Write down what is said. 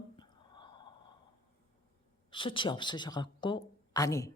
수치 없으셔갖고, 아니.